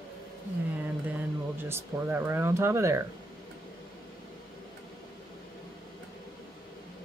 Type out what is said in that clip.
And then we'll just pour that right on top of there.